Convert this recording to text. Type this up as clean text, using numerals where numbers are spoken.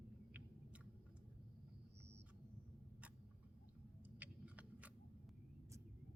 (no speech)